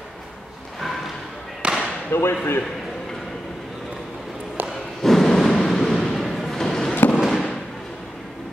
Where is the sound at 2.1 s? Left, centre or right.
Left.